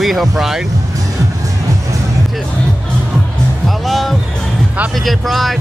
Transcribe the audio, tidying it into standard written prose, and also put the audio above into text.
WeHo Pride. Hello, happy Gay Pride.